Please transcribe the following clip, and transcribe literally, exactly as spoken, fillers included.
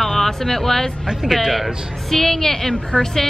How awesome it was. I think it does. Seeing it in person.